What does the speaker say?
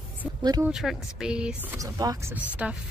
Little trunk space. There's a box of stuff.